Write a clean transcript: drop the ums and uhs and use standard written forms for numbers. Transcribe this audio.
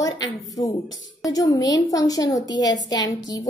and fruits. तो जो main function होती है स्टेम की।